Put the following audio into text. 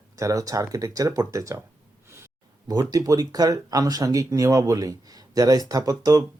যারা হচ্ছে আর্কিটেকচারে পড়তে চাও। ভর্তি পরীক্ষার আনুষঙ্গিক নিয়মাবলী: যারা স্থাপত্য